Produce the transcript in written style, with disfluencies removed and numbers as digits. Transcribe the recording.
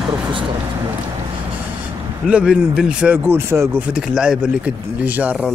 لا بين الفاقو والفاقو في ديك اللعيبة اللي جاره.